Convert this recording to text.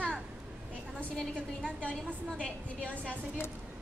楽しめる曲になっておりますので、手拍子遊び。